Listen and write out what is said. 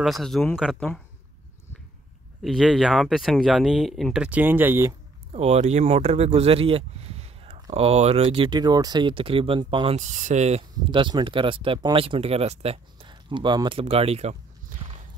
थोड़ा सा जूम करता हूँ। ये यहाँ पे संगजानी इंटरचेंज है ये, और ये मोटरवे गुजर रही है और जीटी रोड से ये तकरीबन 5 से 10 मिनट का रास्ता है, 5 मिनट का रास्ता है मतलब गाड़ी का।